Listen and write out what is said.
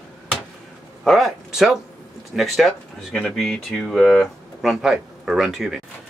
Alright, so next step is going to be to run pipe or run tubing.